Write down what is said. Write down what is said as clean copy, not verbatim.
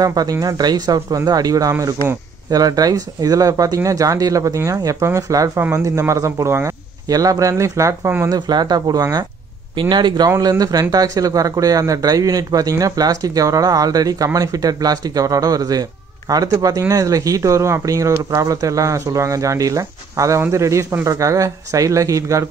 பார்த்தீங்கன்னா drive shaft வந்து அடிவிடாமல் இருக்கும். இதில் பார்த்தீங்கன்னா ஜாண்டியில் பார்த்தீங்கன்னா எப்போவுமே பிளாட்ஃபார்ம் வந்து இந்த மாதிரி தான் போடுவாங்க. எல்லா பிராண்ட்லேயும் பிளாட்ஃபார்ம் வந்து ஃப்ளாட்டாக போடுவாங்க. பின்னாடி கிரவுண்ட்லேருந்து ஃப்ரண்ட் ஆக்சிலுக்கு வரக்கூடிய அந்த டிரைவ் யூனிட் பார்த்தீங்கன்னா plastic கவரோட already company fitted plastic கவரோட வருது. அடுத்து பார்த்தீங்கன்னா இதில் ஹீட் வரும் அப்படிங்கிற ஒரு ப்ராப்ளத்தை எல்லாம் சொல்லுவாங்க ஜாண்டியில். அதை வந்து ரெடியூஸ் பண்ணுறதுக்காக சைடில் ஹீட் கார்டு.